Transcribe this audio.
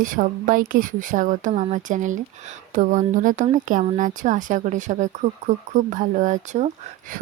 সবাইকে সুস্বাগতম আমার চ্যানেলে। তো বন্ধুরা, তোমরা কেমন আছো? আশা করি সবাই খুব খুব খুব ভালো আছো।